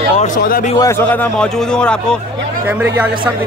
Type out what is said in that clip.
और सौदा भी हुआ है। इस वक्त मैं मौजूद हूँ और आपको कैमरे के आगे सब।